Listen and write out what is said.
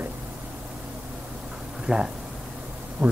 అట్లా.